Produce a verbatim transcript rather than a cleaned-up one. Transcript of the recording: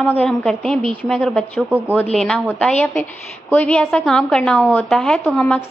अगर हम करते हैं, बीच में अगर बच्चों को गोद लेना होता है या फिर कोई भी ऐसा काम करना होता है तो हम।